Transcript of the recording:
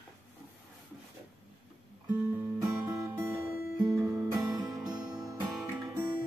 (no speech)